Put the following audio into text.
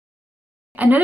Another